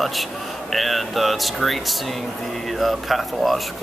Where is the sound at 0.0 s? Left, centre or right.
Centre.